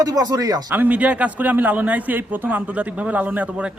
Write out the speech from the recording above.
প্রতি বছরই আসে। আমি মিডিয়ায় কাজ করি, আমি লালনে আইছি এই প্রথম আন্তর্জাতিকভাবে লালনে এত বড় একটা।